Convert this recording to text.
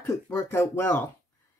Could work out well.